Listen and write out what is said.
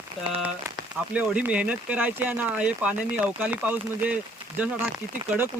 तर आपले एवढी मेहनत करायची आहे ना, हे पाण्याने अवकाळी पाऊस म्हणजे जसं किती कडक.